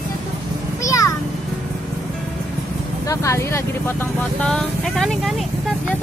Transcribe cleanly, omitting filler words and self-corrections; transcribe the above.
Iya. Udah kali lagi dipotong-potong. Kani, ntar jatuh.